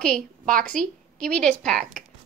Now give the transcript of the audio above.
Okay, Boxy, give me this pack.